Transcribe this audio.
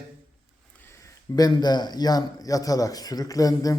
Ben de yan yatarak sürüklendim.